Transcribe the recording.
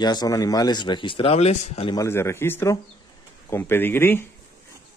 Ya son animales registrables, animales de registro, con pedigrí.